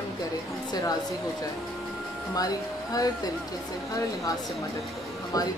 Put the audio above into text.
करे, हमसे राज़ी हो जाए, हमारी हर तरीके से, हर लिहाज से मदद करे, हमारी।